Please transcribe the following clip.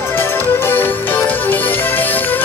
(no speech)